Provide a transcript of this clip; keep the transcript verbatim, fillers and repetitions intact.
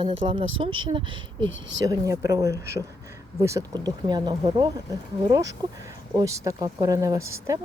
Незламна Сумщина, і сьогодні я проводжу висадку духмяного горошку. Ось така коренева система.